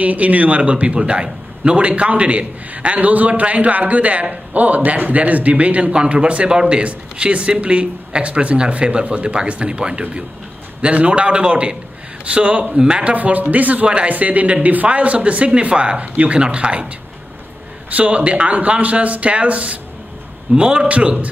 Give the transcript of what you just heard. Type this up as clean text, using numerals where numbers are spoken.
Innumerable people died. Nobody counted it. And those who are trying to argue that, oh, that there is debate and controversy about this, she is simply expressing her favor for the Pakistani point of view. There is no doubt about it. So, metaphors, this is what I said, in the defiles of the signifier, you cannot hide. So, the unconscious tells more truth.